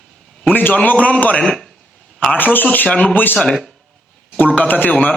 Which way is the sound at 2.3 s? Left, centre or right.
Left.